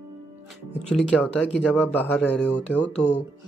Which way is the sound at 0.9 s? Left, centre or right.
Centre.